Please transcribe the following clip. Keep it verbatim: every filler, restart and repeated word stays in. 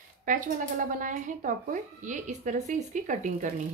Patch वाला गला बनाया है तो आपको ये इस तरह से इसकी कटिंग करनी है।